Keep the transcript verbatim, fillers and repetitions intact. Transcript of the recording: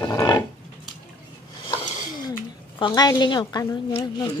Còn ngay lên nhỏ cái nó nhá.